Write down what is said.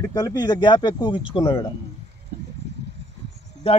కలిపి ఇది గ్యాప్ ఎక్కువ ఇచ్చుకున్నాం ఇక్కడ.